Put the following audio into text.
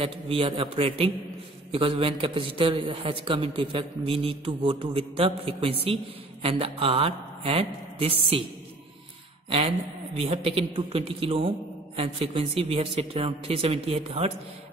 That we are operating, because when capacitor has come into effect, we need to go to with the frequency and the R and this C. And we have taken 220 kilo ohm and frequency we have set around 378 hertz.